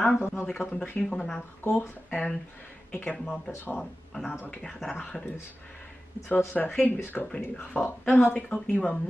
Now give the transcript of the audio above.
Maand, want ik had hem begin van de maand gekocht en ik heb hem al best wel een aantal keer gedragen. Dus het was geen miskoop in ieder geval. Dan had ik ook nieuwe